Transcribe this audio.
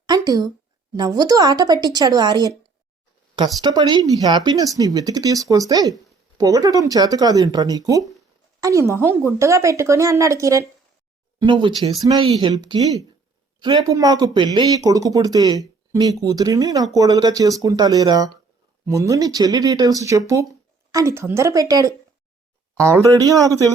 అంటూ నవ్వుతూ ఆట పట్టించాడు ఆర్యన్. కష్టపడి నీ హ్యాపీనెస్ని వెతికి తీసుకొస్తే పొగడటం చేత కాదేంట్రా నీకు? అని మొహం గుంటగా పెట్టుకొని అన్నాడు కిరణ్. నువ్వు చేసిన ఈ హెల్ప్కి రేపు మాకు పెళ్ళయి కొడుకు పుడితే నీ కూతురిని నా కోడలుగా చేసుకుంటాలేరా. ముందు నీ చెల్లి డీటెయిల్స్ చెప్పు. అని తొందర పెట్టాడు. ఆల్రెడీ నాకు తెలుసు.